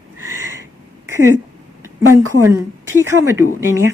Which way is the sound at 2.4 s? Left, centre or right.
Centre.